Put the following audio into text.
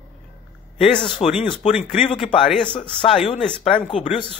Esses furinhos, por incrível que pareça, saiu nesse prime, cobriu esses